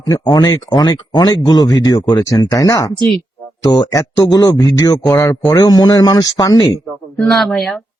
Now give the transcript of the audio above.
আপনি অনেক অনেক অনেকগুলো ভিডিও করেছেন, তাই না? জি। তো এতগুলো ভিডিও করার পরেও মনের মানুষ পাননি? না ভাইয়া।